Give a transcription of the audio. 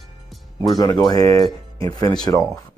We're going to go ahead and finish it off.